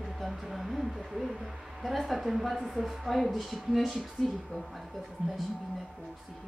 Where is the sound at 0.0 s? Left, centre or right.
Centre.